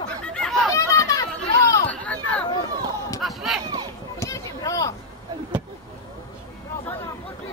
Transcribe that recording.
Bra!